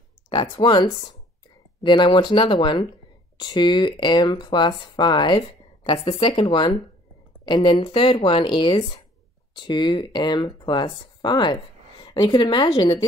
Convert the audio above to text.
That's once. Then I want another one, 2m plus 5. That's the second one. And then the third one is 2m plus 5. And you could imagine that